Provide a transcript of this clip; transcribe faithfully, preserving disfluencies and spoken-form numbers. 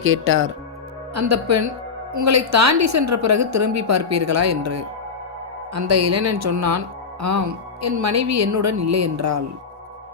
கேட்டார். அந்த பெண், உங்களை தாண்டி சென்ற பிறகு திரும்பி பார்ப்பீர்களா என்று. அந்த இளைஞன் சொன்னான், ஆம், என் மனைவி என்னுடன் இல்லை என்றாள்.